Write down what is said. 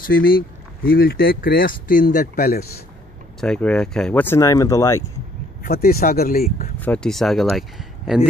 Swimming, he will take rest in that palace. Take rest, okay. What's the name of the lake? Fatehsagar Lake. Fatehsagar Lake. And